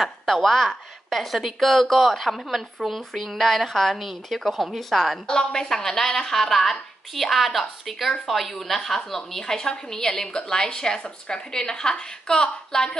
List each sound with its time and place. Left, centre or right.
0.0 s a woman's voice: centre
5.2 s a woman's voice: centre